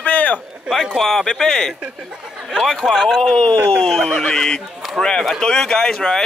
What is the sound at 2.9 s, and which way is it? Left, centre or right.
Speech, centre.